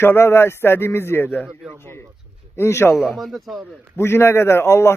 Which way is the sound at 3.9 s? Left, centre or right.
Left.